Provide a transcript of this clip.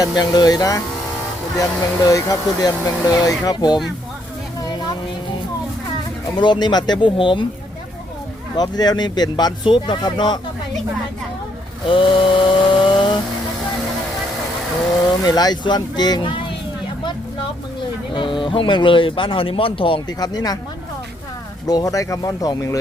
ยนเมืองเลยนะ ทุเรียนเมืองเลยครับทุเรียนเมืองเลยครับผม เอามารวมนี่มาเตบุโหม รอบที่แล้วนี่เป็นบานซุปเนาะครับเนาะ เออ เออไม่ไรส่วนเก่ง เบิดรอบเมืองเลยนี่ เออห้องเมืองเลยบ้านเฮานี่ม่อนทองที่ครับนี่นะ ม่อนทองค่ะ โลเขาได้ครับม่อนทองเมืองเลย